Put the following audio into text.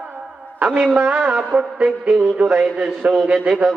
আমি মা প্রত্যেক দিন জুরাইজের সঙ্গে দেখা।